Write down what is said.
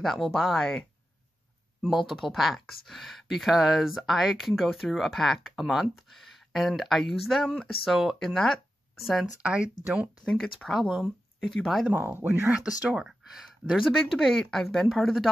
That will buy multiple packs because I can go through a pack a month and I use them. So in that sense, I don't think it's a problem if you buy them all when you're at the store. There's a big debate. I've been part of the